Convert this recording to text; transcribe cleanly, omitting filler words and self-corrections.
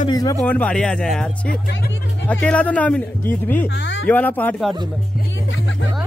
बीच में पवन भारी आ जाए यार, छी अकेला तो नाम ही नहीं। गीत भी ये वाला पार्ट काट दूं मैं।